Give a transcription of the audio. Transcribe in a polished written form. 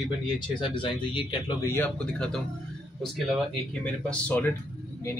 तकरीबन ये 6-7 डिज़ाइन है। ये कैटलॉग है, ये आपको दिखाता हूँ। उसके अलावा एक ये मेरे पास सॉलिड यानी।